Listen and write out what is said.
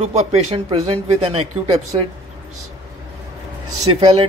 Group of patient present with an acute episode, cephalad.